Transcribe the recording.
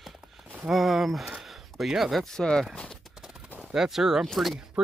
But yeah, that's her. I'm pretty